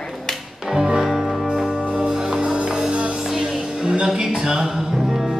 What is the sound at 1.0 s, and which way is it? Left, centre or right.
Music, centre.